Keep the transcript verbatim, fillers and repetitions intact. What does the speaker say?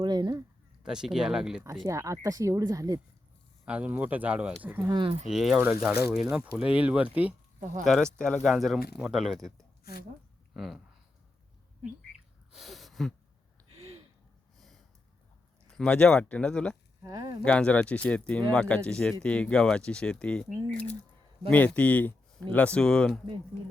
आहे ना. तशी घ्यायला लागलेत ते. असे आताशी एवढे झालेत. अजून मोठं झाड व्हायचं ते. हा. हे एवढं झाडं होईल ना, फुलं येईल वरती, तेव्हा. तरच त्याला गाजर मोठाले होते. हो का? हम्म. मजा वाटते ना तुला? हा, मग. गाजराची शेती, मकाची शेती, गव्हाची शेती, हम्म. बघा. मेथी, लसूण. मेथी.